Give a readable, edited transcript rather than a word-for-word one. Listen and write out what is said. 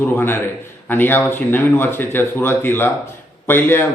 सुरू होणार आहे. आणि यावर्षी नवीन वर्षाच्या सुरुवातीला पहिल्या.